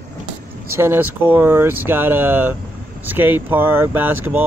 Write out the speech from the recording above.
Tennis courts, got a skate park, basketball.